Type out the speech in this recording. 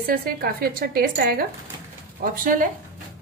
केसर से काफ़ी अच्छा टेस्ट आएगा, ऑप्शनल है।